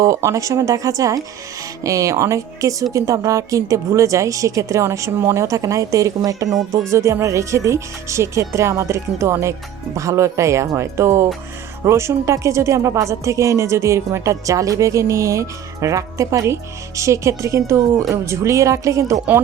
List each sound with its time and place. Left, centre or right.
0.0 s a woman's voice: right